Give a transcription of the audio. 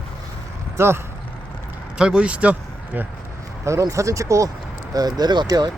자, 잘 보이시죠? 예. 자, 그럼 사진 찍고 내려갈게요.